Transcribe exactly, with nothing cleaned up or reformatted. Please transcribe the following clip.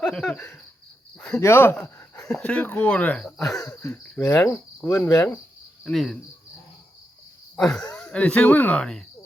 เดี๋ยว ชื่อกูเลย แหวงกูเอิ้นแหวง อันนี้ อันนี้ชื่อมึงเหรอนี่